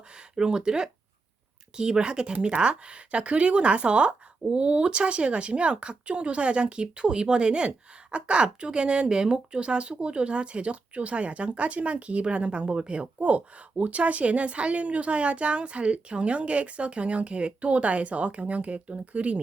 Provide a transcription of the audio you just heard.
이런 것들을 기입을 하게 됩니다. 자, 그리고 나서 5차 시에 가시면 각종 조사 야장 기입 2, 이번에는 아까 앞쪽에는 매목조사, 수고조사, 제적조사 야장까지만 기입을 하는 방법을 배웠고, 5차 시에는 산림조사 야장, 경영계획서, 경영계획도 다 해서 경영계획도는 그림이.